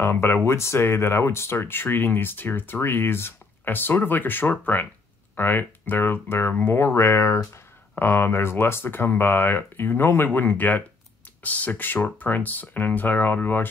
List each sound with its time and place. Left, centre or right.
0.0 s speech: left